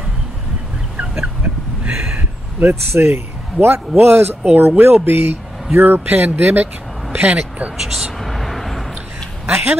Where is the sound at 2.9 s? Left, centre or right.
Right.